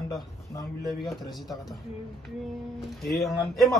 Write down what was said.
Da n'an wulila, i b'i ka tɛrɛsi ta ka taa. Ee, an ka e ma.